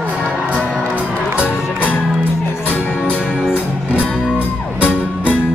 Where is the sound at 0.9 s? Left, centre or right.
Right.